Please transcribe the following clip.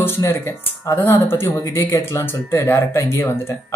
யோசிச்சுனே இருக்கேன். அதை தான் அதை பற்றி உங்ககிட்டயே கேட்கலான்னு சொல்லிட்டு டேரெக்டாக இங்கேயே வந்துட்டேன்.